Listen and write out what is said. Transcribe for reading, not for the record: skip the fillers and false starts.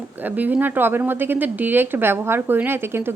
বিভিন্ন টবের মধ্যে কিন্তু ডিরেক্ট ব্যবহার করি না, এতে কিন্তু।